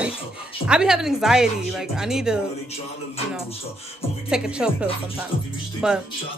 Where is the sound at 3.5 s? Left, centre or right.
Left.